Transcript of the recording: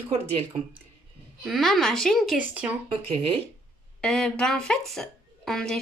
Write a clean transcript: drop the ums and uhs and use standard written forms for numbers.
ال corps ديالكم. Maman, j'ai une question. OK. Ben en fait, on les